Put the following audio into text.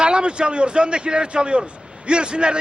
Mı çalıyoruz? Öndekileri çalıyoruz. Yürüsünler de.